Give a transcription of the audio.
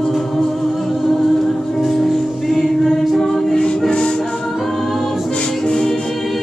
Be they talking without.